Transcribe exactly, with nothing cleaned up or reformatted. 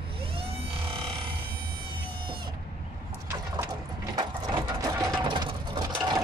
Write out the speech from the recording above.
(no speech)